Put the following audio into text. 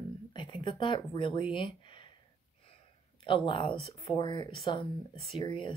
I think that that really allows for some serious